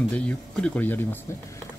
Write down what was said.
で、ゆっくりこれやりますね。